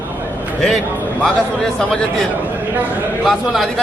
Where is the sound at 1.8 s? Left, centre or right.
Centre.